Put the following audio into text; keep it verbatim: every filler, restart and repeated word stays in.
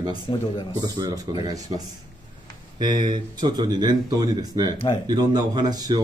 ます。おめでとうございます。今年もよろしくお願いします。えー、町長に念頭にですね、はい、いろんなお話を。